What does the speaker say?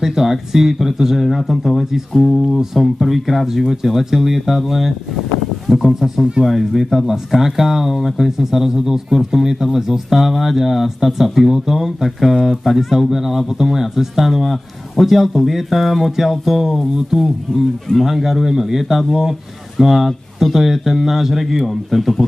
Tejto akcii, pretože na tomto letisku som prvýkrát v živote letel lietadle, dokonca som tu aj z lietadla skákal, ale nakoniec som sa rozhodol skôr v tom lietadle zostávať a stať sa pilotom, tak tade sa uberala potom moja cesta, no a odtiaľto lietam, odtiaľto tu hangarujeme lietadlo, no a toto je ten náš región, tento.